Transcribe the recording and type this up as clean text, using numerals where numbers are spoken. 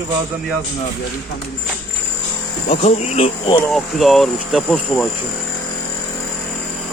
Bazen yazmıyor abi ya. Tam Bakalım öyle ulan akü de ağırmış. Depozitolu akü.